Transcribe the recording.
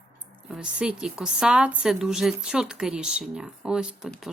Висить і коса, це дуже чітке рішення. Ось,